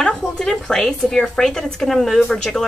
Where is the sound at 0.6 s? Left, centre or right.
Centre.